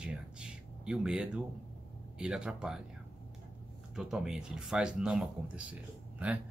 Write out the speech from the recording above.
Adiante. E o medo, ele atrapalha totalmente, ele faz não acontecer, né?